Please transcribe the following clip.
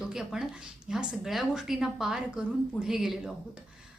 की आपण ह्या सगळ्या गोष्टींना पार करून पुढे गेलेलो आहोत.